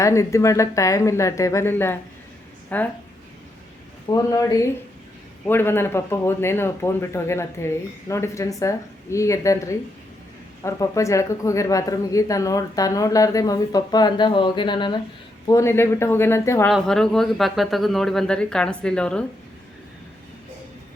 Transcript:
ನಿದ್ದೆ ಮಾಡ್ಲಕ್ಕೆ ಟೈಮ್ ಇಲ್ಲ, ಟೇಬಲ್ ಇಲ್ಲ. ಹಾಂ, ಫೋನ್ ನೋಡಿ ಓಡಿ ಬಂದಾನ ಪಪ್ಪ. ಹೋದ್ನೇನು ಫೋನ್ ಬಿಟ್ಟು ಹೋಗ್ಯಾನ ಅಂತ ಹೇಳಿ. ನೋಡಿ ಫ್ರೆಂಡ್ಸ, ಈಗ ಎದ್ದಾನ್ರಿ. ಅವ್ರ ಪಪ್ಪ ಜಳಕಕ್ಕೆ ಹೋಗ್ಯಾರ ಬಾತ್ರೂಮಿಗೆ. ತಾನು ನೋಡ್ಲಾರ್ದೆ ಮಮ್ಮಿ ಪಪ್ಪ ಅಂದ ಹೋಗ್ಯಾನ. ನಾನು ಫೋನ್ ಇಲ್ಲೇ ಬಿಟ್ಟು ಹೋಗ್ಯಾನಂತೆ. ಹೊರಗೆ ಹೋಗಿ ಬಾಕ್ಲ ತೆಗೆದು ನೋಡಿ ಬಂದಾರಿ, ಕಾಣಿಸ್ಲಿಲ್ಲ ಅವರು.